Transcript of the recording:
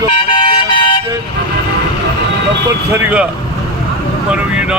Fight చేయాలంటే తప్పనిసరిగా మనం ఈ.